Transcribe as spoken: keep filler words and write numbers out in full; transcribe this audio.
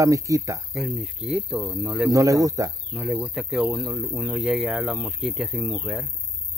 La misquita. El misquito, no le gusta. ¿No le gusta? No le gusta que uno, uno llegue a la mosquitia sin mujer.